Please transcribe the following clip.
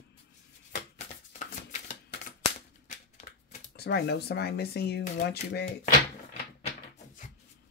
Somebody knows somebody missing you and wants you back.